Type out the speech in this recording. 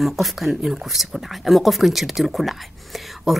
Ama qofkan inuu kufsi ku dhacay ama qofkan jirdil ku dhacay oo.